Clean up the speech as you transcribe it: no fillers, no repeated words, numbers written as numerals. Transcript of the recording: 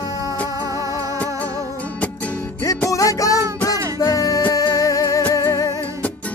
Y pude comprender.